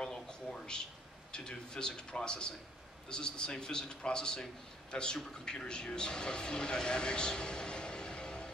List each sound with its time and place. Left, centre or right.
0.0 s a man's voice: centre